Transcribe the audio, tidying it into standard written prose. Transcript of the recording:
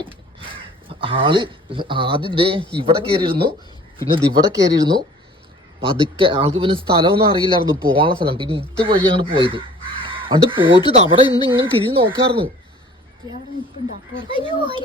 ആള് ആദ്യം ദേ ഇവിടെ കയറിയിരുന്നു, പിന്നെ ദേ ഇവിടെ കയറിയിരുന്നു. പതുക്കെ ആൾക്ക് പിന്നെ സ്ഥലമൊന്നും അറിയില്ലായിരുന്നു പോകാനുള്ള സ്ഥലം. പിന്നെ ഇത് വഴി അങ്ങോട്ട് പോയത്. അത് പോയിട്ട് ദേ അവിടെ ഇന്ന് ഇങ്ങനെ തിരിഞ്ഞ് നോക്കായിരുന്നു.